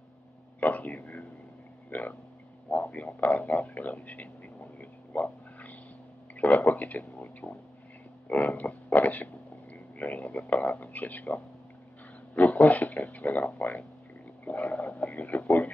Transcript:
Quand je l'ai vu, moi, environ par hasard sur la rue Saint-Louis, on le souvent, je ne savais pas qu'il était de retour. Me paraissait beaucoup mieux. Là, il avait parlé à Francesca. Je crois que c'est un très grand poète que j'ai publié. Je n'ai pas lu.